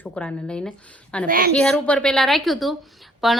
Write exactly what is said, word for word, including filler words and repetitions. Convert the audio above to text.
છોકરાને લઈને. અને ખીહર ઉપર પહેલાં રાખ્યું હતું પણ.